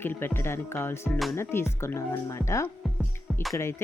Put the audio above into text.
పెట్టడానికి కావాల్సిన నూనె తీసుకున్నాం అనమాట. ఇక్కడైతే.